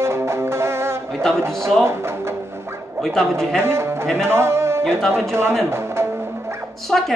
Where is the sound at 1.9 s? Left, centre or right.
Right.